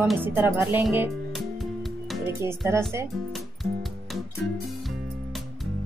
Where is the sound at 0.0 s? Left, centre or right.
Centre.